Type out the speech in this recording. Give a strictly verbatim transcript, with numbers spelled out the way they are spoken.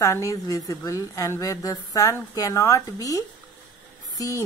Sun is visible and where the sun cannot be seen.